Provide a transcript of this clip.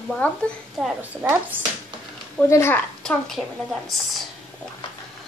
Det er også dens. Og den her tannkremen er dens. Ja.